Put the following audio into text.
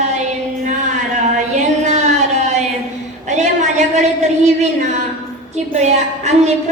नारायण नारायण. अरे, माझ्याकडे तर ही वीणा, चिपळ्या आणि.